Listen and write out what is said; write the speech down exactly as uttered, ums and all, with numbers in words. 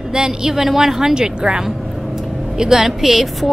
than even one hundred gram. You're gonna pay four.